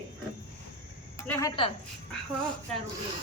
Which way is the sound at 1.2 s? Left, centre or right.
Centre.